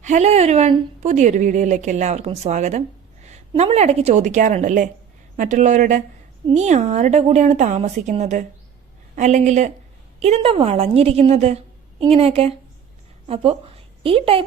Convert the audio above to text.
Hello everyone, പുതിയൊരു വീഡിയോയിലേക്ക് എല്ലാവർക്കും സ്വാഗതം. നമ്മളിടയ്ക്ക് ചോദിക്കാറുണ്ടല്ലേ മറ്റുള്ളവരോട്, നീ ആരുടെ കൂടെയാണ് താമസിക്കുന്നത്, അല്ലെങ്കിൽ ഇതെന്താ വളഞ്ഞിരിക്കുന്നത്, ഇങ്ങനെയൊക്കെ. അപ്പോൾ ഈ ടൈപ്പ്.